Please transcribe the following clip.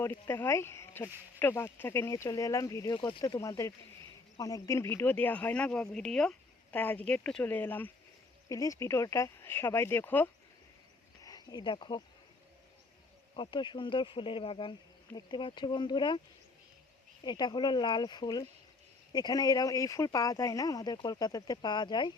করতে হয়। ছোট্ট বাচ্চাকে নিয়ে চলে এলাম ভিডিও করতে। তোমাদের অনেক দিন ভিডিও দেওয়া হয় না, ব্লগ ভিডিও, তাই আজকে একটু চলে এলাম। প্লিজ ভিডিওটা সবাই দেখো। এই দেখো কত সুন্দর ফুলের বাগান দেখতে পাচ্ছ বন্ধুরা। এটা হলো লাল ফুল। এখানে এরা এই ফুল পাওয়া যায় না, আমাদের কলকাতাতে পাওয়া যায়।